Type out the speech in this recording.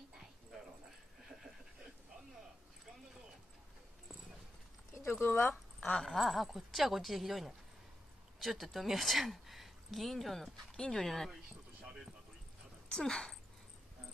金城君は、ああ、こっちはこっちでひどいね。ちょっと富谷ちゃん、銀城の、銀城じゃない。ツナ。